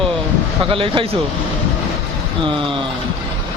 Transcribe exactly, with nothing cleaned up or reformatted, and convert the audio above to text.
সকালে খাইছো? আহ,